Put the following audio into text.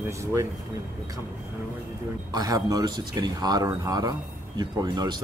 They're just waiting for me. They're coming. I don't know what you're doing. I have noticed it's getting harder and harder. You've probably noticed.